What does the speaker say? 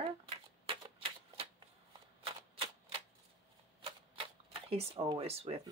He's always with me.